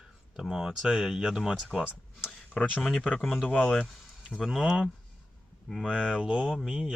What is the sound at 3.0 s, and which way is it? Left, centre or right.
Speech, left.